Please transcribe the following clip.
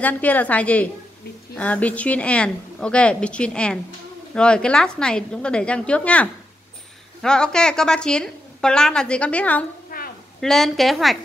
Gian kia là xài gì? À, between and. Ok, between and. Rồi cái last này chúng ta để đằng trước nha. Rồi ok, câu 39. Plan là gì con biết không? Lên kế hoạch.